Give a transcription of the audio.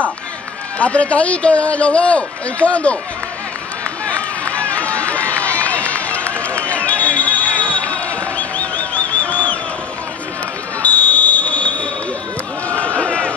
Apretadito los dos, el fondo.